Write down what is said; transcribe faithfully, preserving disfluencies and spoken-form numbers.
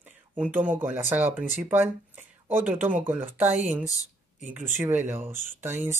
Un tomo con la saga principal, otro tomo con los tie-ins, inclusive los tie-ins.